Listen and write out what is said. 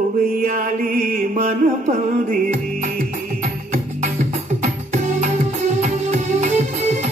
వెయ్యాలి మన పందిరి.